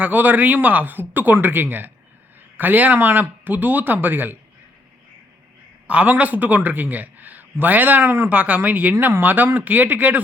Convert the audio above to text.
சகோதரரையும் சுட்டு கொண்டிருக்கீங்க. கல்யாணமான புது தம்பதிகள் அவங்கள சுட்டு கொண்டிருக்கீங்க. வயதானவங்கன்னு பார்க்காம என்ன மதம்னு கேட்டு கேட்டு.